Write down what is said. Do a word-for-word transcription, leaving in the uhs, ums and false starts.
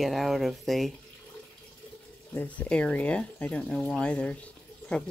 Get out of the this area. I don't know why. There's probably